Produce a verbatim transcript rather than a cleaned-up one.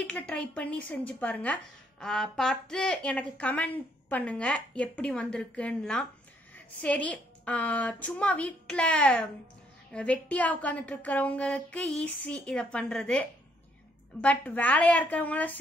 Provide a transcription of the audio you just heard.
வீட்டில் ட்ரை பண்ணி செஞ்சு பாருங்க. பார்த்து எனக்கு கமெண்ட் பண்ணுங்க எப்படி வந்திருக்குன்னெலாம். சரி, சும்மா வீட்டில் வெட்டியாக உட்காந்துட்டு இருக்கிறவங்களுக்கு ஈஸி இதை பண்ணுறது. பட் வேலையாக இருக்கிறவங்களாம்.